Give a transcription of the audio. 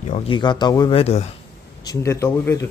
여기가 double bed, 침대 double bed.